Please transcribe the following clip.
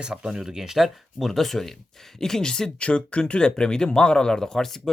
Hesaplanıyordu gençler. Bunu da söyleyelim. İkincisi çöküntü depremiydi. Mağaralarda karstik.